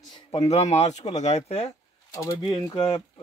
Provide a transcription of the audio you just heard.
15 मार्च को लगाए थे, अब अभी इनका।